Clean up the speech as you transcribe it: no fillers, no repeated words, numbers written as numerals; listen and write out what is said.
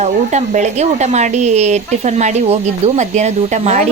ಬೆಳಗ್ಗೆ ಊಟ ಮಾಡಿ ಟಿಫನ್ ಮಾಡಿ ಹೋಗಿದ್ದು, ಮಧ್ಯಾಹ್ನದ ಊಟ ಮಾಡಿ.